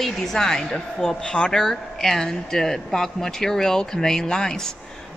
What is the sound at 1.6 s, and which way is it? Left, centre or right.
Speech, centre.